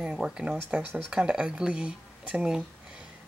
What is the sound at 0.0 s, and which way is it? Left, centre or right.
Speech, centre.